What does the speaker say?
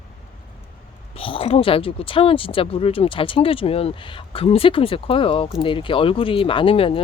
펑펑 잘 주고 창은 진짜 물을 좀 잘 챙겨주면 금세금세 커요. 근데 이렇게 얼굴이 많으면은.